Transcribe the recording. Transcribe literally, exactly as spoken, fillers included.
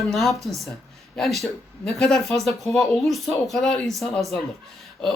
Ne yaptın sen? Yani işte ne kadar fazla kova olursa o kadar insan azalır.